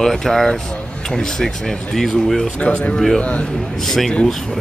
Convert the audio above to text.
Mud tires, 26-inch diesel wheels, custom built, singles for the